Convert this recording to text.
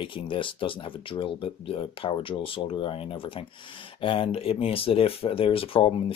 Making this doesn't have a drill, but power drill, solder iron, everything. And it means that if there is a problem in the